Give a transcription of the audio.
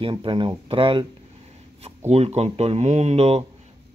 Siempre neutral, cool con todo el mundo.